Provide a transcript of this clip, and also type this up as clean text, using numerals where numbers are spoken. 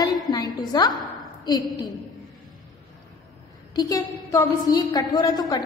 9 2 18। ठीक है, तो अब इस ये कट हो रहा है तो कट।